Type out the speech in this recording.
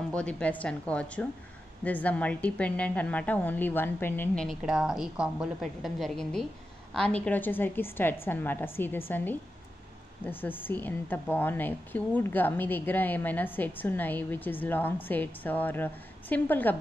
The best అనుకోవచ్చు. This the multi pendant అనమాట. Only one pendant నేను ఇక్కడ ఈ కాంబోలో పెట్టడం జరిగింది. అండ్ ఇక్కడ వచ్చేసరికి స్టడ్స్ అనమాట. సీ this అండి, this is C ఎంత బాగున్నాయి క్యూట్గా. మీ దగ్గర ఏమైనా సెట్స్ ఉన్నాయి which is long sets or సింపుల్గా.